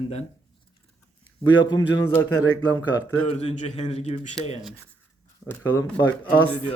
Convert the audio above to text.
Bu yapımcının zaten reklam kartı. Dördüncü Henry gibi bir şey yani. Bakalım. Bak Henry diyor.